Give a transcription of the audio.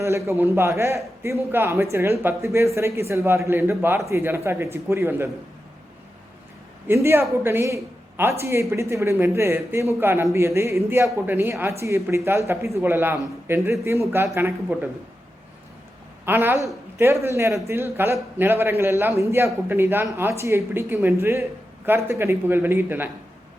தேர்தலுக்கு முன்பாக திமுக அமைச்சர்கள் 10 பேர் சிறைக்கு செல்வார்கள் என்று பாரதிய ஜனதா கட்சி கூறி வந்தது. இந்தியா கூட்டணி ஆட்சியை பிடித்துவிடும் என்று திமுக நம்பியது. இந்தியா கூட்டணி ஆட்சியை பிடித்தால் தப்பித்துக் கொள்ளலாம் என்று திமுக கணக்கு போட்டது. ஆனால் தேர்தல் நேரத்தில் கள நிலவரங்கள் எல்லாம் இந்தியா கூட்டணி தான் ஆட்சியை பிடிக்கும் என்று கருத்து கணிப்புகள் வெளியிட்டன.